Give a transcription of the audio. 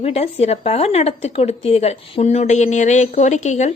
விட சிறப்பாக நடத்தி கொடுத்தீர்கள். உன்னுடைய நிறைய கோரிக்கைகள்.